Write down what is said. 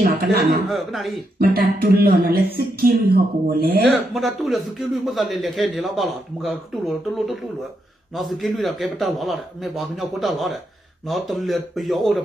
နီၤ ကနၣ်နီၤ မတၤတူၢ်လိာ်နၤလၢသုးက့လွံၢ်ဟီၣ်ကဝီၤလဲၣ်. မတၤတူၢ်လိာ်သုးက့လွံၢ် မ့ၢ်သးလဲၤလဲၤခဲန့ၣ်လီၤဘၣ်လီၤ မ့ၢ်ကတူၢ်လိာ်တလိၣ်တတူၢ်လိာ် နီၤ သုးက့လွံၢ်ဒီးကဲပတၢ်လီၢ်လီၤဒီး မ့ၢ်ပှၤကညီဖိတၢ်လီၢ်ဒီး နီၤ တလဲၤပယီၤအိၣ်ဒီး